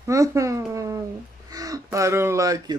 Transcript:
I don't like it.